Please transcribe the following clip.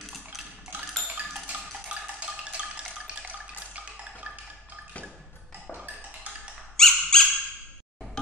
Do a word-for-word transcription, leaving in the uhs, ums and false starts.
(no speech)